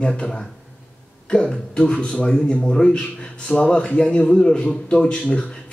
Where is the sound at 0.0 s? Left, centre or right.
Centre.